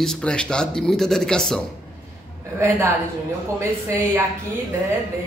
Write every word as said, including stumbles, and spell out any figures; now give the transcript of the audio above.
Prestado de muita dedicação. É verdade, Júnior. Eu comecei aqui, né,